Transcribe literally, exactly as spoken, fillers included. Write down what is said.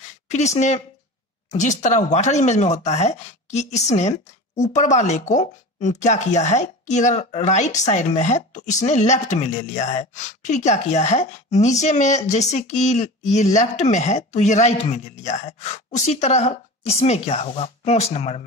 फिर इसने जिस तरह वाटर इमेज में होता है कि इसने ऊपर वाले को क्या किया है कि अगर राइट साइड में है तो इसने लेफ्ट में ले लिया है। फिर क्या किया है, नीचे में जैसे कि ये लेफ्ट में है तो ये राइट में ले लिया है। उसी तरह इसमें क्या होगा, पांच नंबर में।